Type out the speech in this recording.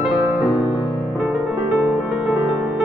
(no speech)